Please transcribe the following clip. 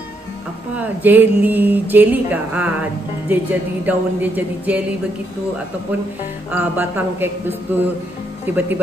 apa, jelly, jelly kah? Dia jadi daun dia jadi jelly begitu, ataupun batang kaktus tu tiba-tiba.